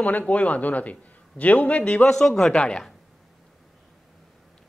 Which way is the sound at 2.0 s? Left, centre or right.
Centre.